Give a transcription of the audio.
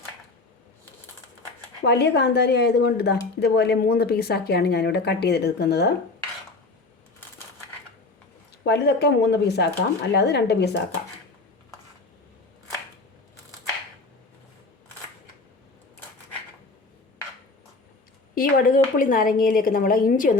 വലിയ കാന്താരി ആയതുകൊണ്ട് ഇതാ ഇതുപോലെ 3 പീസാക്കിയാണ് ഞാനിവിടെ കട്ട് ചെയ്തെടുക്കുന്നത്. വലുതൊക്കെ 3 പീസാക്കാം, അല്ലാതെ 2 പീസാക്കാം. ഈ വടുകപ്പുളി നാരങ്ങയിലേക്ക് നമ്മൾ ഇഞ്ചി ഒന്ന്